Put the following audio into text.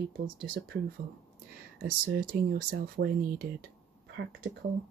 People's disapproval, asserting yourself where needed, practical.